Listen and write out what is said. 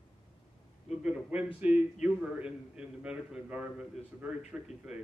A little bit of whimsy, humor in the medical environment is a very tricky thing.